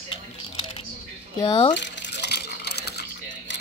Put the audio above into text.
Go.